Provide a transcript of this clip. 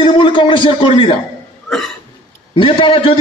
তৃণমূল কংগ্রেসের কর্মীরা, নেতারা যদি।